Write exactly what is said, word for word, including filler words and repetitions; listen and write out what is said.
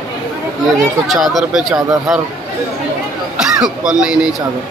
ये देखो चादर पे चादर, हर पल नई नई चादर।